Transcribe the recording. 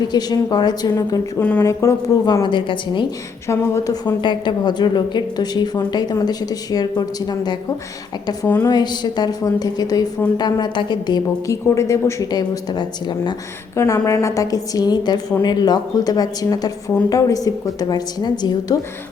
Verification করার জন্য কোনো প্রুফ আমাদের কাছে নেই। সম্ভবত ফোনটা একটা ভদ্রলোকের, তো সেই ফোনটাই তোমাদের সাথে শেয়ার করছিলাম। দেখো একটা ফোনও এসছে তার ফোন থেকে, তো এই ফোনটা আমরা তাকে দেবো, কি করে দেবো সেটাই বুঝতে পারছিলাম না, কারণ আমরা না তাকে চিনি, তার ফোনের লক খুলতে পারছি না, তার ফোনটাও রিসিভ করতে পারছি না, যেহেতু।